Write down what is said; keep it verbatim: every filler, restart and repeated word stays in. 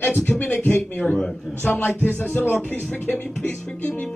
Excommunicate me. Or Right. So I'm like this. I said, Lord, please forgive me, please forgive me.